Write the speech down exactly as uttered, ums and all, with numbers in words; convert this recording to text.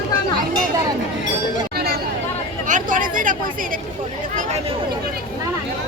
আর তোরে যেটা কইছে এটা একটু কর।